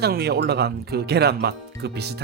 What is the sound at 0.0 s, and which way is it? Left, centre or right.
Speech, right.